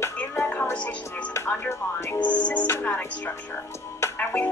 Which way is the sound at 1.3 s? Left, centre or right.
Left.